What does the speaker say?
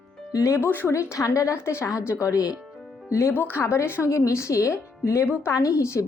লেবু শরীর ঠান্ডা রাখতে সাহায্য করে। লেবু খাবারের সঙ্গে মিশিয়ে লেবু পানি হিসেবে।